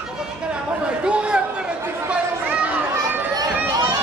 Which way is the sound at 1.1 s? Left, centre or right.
Centre.